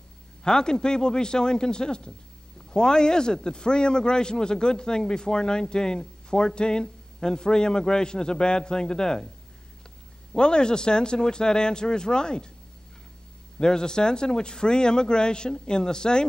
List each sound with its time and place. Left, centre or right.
0.4 s a man's voice: left
10.3 s a man's voice: left
13.6 s a man's voice: left